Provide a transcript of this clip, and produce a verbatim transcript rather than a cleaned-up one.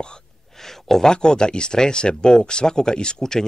Ovako da istrese Bog svakoga iskušenja.